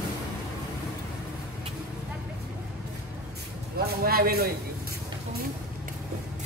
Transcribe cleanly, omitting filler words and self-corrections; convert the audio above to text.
Lăn mỗi hai bên rồi.